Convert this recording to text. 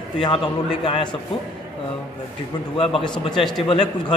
तो यहाँ पे हम लोग लेके आए हैं सबको, ट्रीटमेंट हुआ है। बाकी सब बच्चा स्टेबल है, कुछ घर।